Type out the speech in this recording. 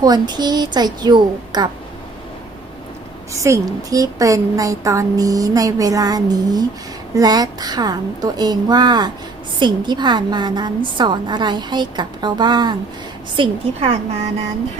ควรที่จะอยู่กับ สิ่งที่เป็นในตอนนี้ในเวลานี้ และถามตัวเองว่าสิ่งที่ผ่านมานั้นสอนอะไรให้กับเราบ้าง สิ่งที่ผ่านมานั้น